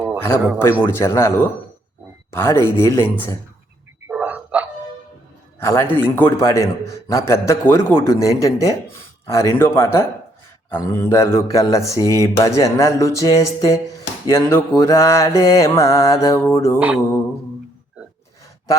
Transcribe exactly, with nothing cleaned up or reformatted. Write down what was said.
అలా ముప్పై మూడు చరణాలు పాడి ఐదేళ్ళు అయింది సార్. అలాంటిది ఇంకోటి పాడాను. నా పెద్ద కోరిక ఒకటి ఉంది, ఏంటంటే ఆ రెండో పాట, అందరూ కలిసి భజనలు చేస్తే ఎందుకు రాడే మాధవుడు.